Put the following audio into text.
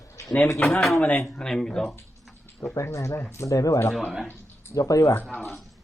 เนยมากินข้าวน้องมาเนยข้างในมีโต๊ะ ยกไปข้างในได้มันเดินไม่ไหวหรอก เดี๋ยวไหวไหม ยกไปดีกว่า ข้าวมา